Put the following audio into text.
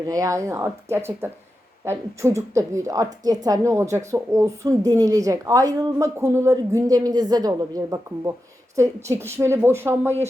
Yani artık gerçekten yani çocuk da büyüdü, artık yeter, ne olacaksa olsun denilecek. Ayrılma konuları gündeminizde de olabilir bakın bu. İşte çekişmeli boşanma.